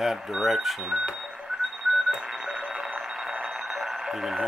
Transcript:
That direction. You can hear.